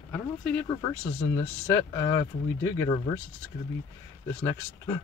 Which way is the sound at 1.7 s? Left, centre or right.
Centre.